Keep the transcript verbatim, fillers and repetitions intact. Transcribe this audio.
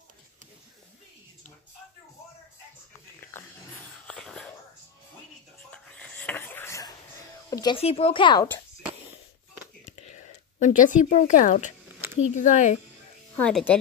When Jesse broke out, when Jesse broke out, he desired that.